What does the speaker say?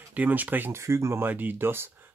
Dementsprechend fügen wir mal die DOS.